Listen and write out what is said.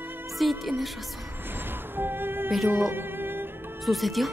Sí, tienes razón. Pero sucedió.